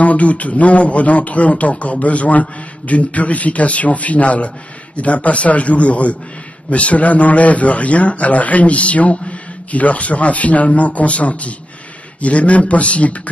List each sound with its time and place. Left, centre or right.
0.0 s a man's voice: left